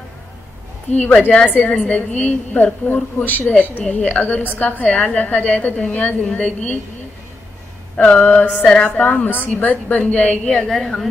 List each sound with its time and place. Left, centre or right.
1.3 s a woman's voice: centre
8.0 s a woman's voice: left
10.7 s a woman's voice: centre